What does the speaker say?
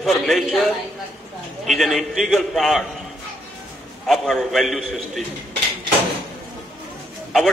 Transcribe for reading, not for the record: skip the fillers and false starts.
For nature is an integral part of our value system. Our